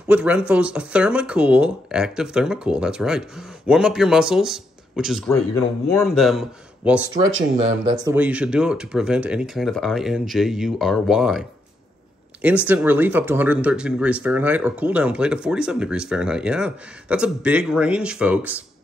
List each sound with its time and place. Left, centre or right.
0.1 s speech: centre
7.5 s speech: centre
8.1 s speech: centre